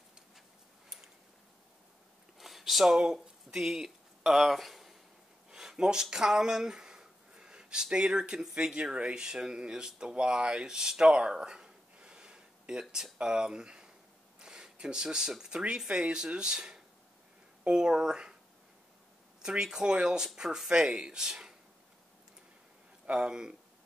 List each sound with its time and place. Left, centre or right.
2.3 s speech: centre
5.5 s speech: centre
19.4 s speech: centre
23.1 s speech: centre